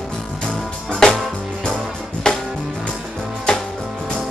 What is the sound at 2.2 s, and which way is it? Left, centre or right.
Music, centre.